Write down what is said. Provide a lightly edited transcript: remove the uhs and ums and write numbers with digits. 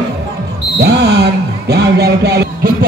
Dan gagal kali.